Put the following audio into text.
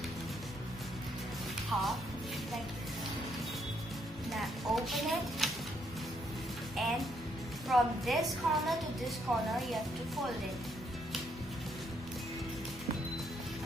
Half like this. Now open it, and from this corner to this corner you have to fold it.